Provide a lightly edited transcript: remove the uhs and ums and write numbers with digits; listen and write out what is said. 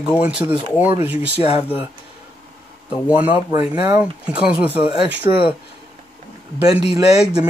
Go into this orb. As you can see, I have the one up right now. He comes with an extra bendy leg to